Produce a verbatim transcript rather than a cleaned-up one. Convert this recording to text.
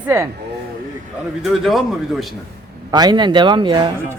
Sen. Oo iyi. Hani video devam mı video işine? Aynen devam ya.